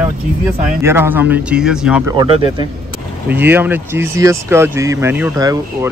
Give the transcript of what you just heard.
चीज़ियस आए, ये रहा सामने चीज़ियस, यहाँ पे ऑर्डर देते हैं। तो ये हमने चीज़ियस का जी मेन्यू उठाया और।